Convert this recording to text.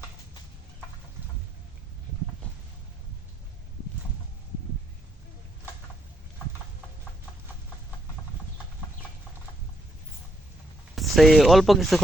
সেই অল্প কিছু।